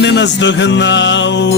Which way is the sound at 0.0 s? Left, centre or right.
Left.